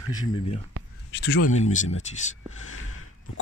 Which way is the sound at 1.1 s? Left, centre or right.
Left.